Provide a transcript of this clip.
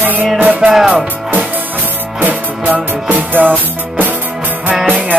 Hanging about, just as long as you don't hang.